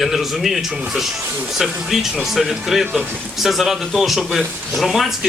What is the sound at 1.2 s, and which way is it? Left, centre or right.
Speech, right.